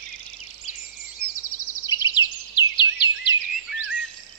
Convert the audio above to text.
(no speech)